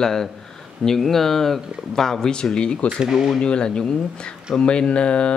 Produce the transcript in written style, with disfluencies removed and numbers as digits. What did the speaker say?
Là những vào vi xử lý của CPU như là những main.